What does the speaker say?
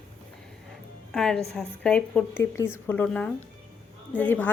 আর subscribe করতে please ভুলো না। যদি ভালো।